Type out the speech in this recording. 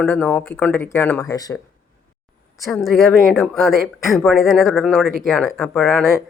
നോക്കിക്കൊണ്ടിരിക്കുകയാണ് മഹേഷ്. ചന്ദ്രിക വീണ്ടും അതേ പണി തന്നെ തുടർന്നുകൊണ്ടിരിക്കുകയാണ്. അപ്പോഴാണ്.